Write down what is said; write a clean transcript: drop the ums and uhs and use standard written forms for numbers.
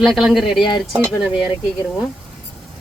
உருளைக்கிழங்கு ரெடி ஆயிடுச்சு. இப்போ நம்ம இறக்கிக்கிறோம்.